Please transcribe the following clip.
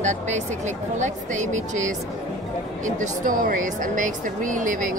That basically collects the images into stories and makes the reliving.